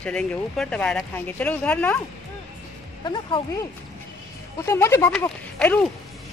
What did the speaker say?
चलेंगे ऊपर तब आयरा खाएंगे। चलो उधर ना, तब ना खाओगी उसे मुझे बाप रे बाप। अरे।